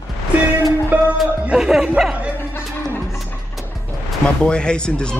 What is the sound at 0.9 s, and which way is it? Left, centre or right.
Music, centre.